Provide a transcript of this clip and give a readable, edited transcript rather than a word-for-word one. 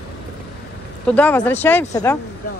Туда возвращаемся, да? Да.